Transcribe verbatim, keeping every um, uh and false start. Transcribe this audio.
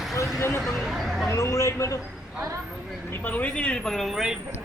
Oh, sila na pang, pang long ride man to. Ipang ride yun, pang long ride.